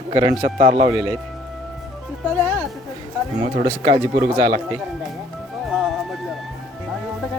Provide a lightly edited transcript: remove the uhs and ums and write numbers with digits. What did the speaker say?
करंटच्या तार लावलेल्या आहेत, त्यामुळे थोडंसं काळजीपूर्वक जावं लागते.